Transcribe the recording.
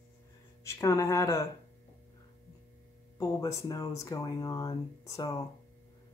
She kind of had a bulbous nose going on, so.